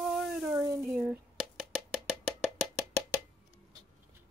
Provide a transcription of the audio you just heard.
Corridor in here.